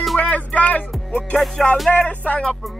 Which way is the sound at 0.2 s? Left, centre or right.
Left.